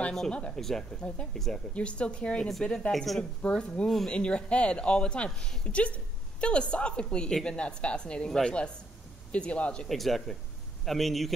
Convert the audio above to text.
Primal mother. Exactly. Right there. Exactly. You're still carrying a bit of that sort of birth womb in your head all the time. Just philosophically, even that's fascinating, much less physiologically. Exactly. I mean, you can.